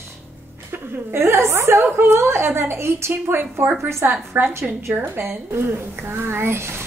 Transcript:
Isn't that so cool? And then 18.4% French and German. Oh my gosh.